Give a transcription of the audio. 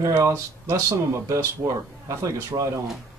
Maryalice, that's some of my best work. I think it's right on.